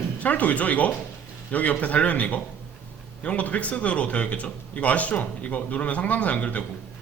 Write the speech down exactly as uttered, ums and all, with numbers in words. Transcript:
채널톡 있죠? 이거 여기 옆에 달려있는 이거, 이런 것도 fixed로 되어 있겠죠? 이거 아시죠? 이거 누르면 상담사 연결되고.